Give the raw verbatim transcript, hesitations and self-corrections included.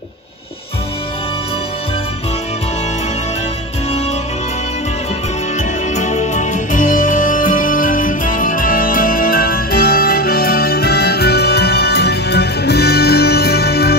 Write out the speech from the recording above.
(no speech)